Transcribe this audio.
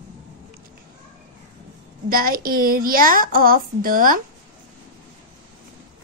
The area of the